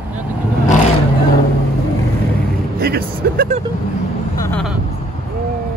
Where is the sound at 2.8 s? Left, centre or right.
Right.